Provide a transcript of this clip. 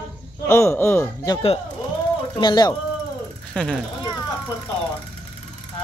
Yog kawg, ແມ່ນແລ້ວ.